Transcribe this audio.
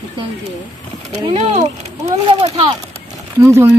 চলছে। উনুন যাবো থাক।